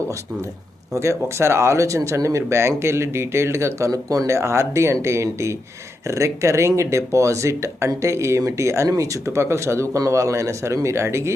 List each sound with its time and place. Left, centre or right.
0.9 s speech: right